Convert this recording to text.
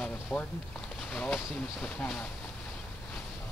Not important. It all seems to kind of.